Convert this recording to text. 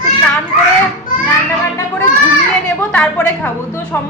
স্নান করে রান্না বান্না করে ঘুমিয়ে নেব, তারপরে খাবো। তো।